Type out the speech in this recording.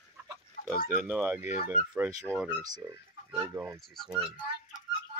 Because they know I gave them fresh water, so they're going to swim.